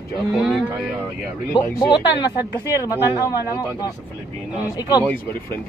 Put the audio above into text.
Japan kaya, yeah, really nice. Buutan masad ka, sir, matanaw man ako. Buutan diri sa Pilipinas. Ikaw? Pinoy is very friendly.